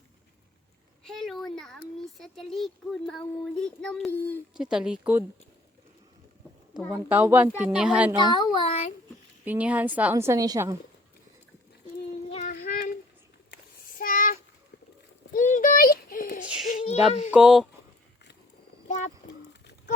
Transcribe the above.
Hello, naami sa talikod, mangulit nami. Si talikod. Tawan-tawan, pinyahan oh. Tawan. Pinyahan sa unsa ni siya? Pinyahan sa Unggoy. Dabko. Dabko.